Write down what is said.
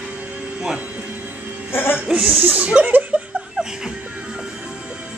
One.